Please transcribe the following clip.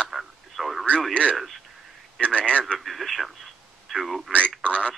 So it really is in the hands of musicians to make a renaissance.